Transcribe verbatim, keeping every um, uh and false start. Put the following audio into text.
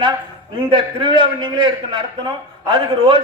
இந்த திருவிழாவை நீங்களே எடுத்து நடத்தணும். அதுக்கு ரோஜ்.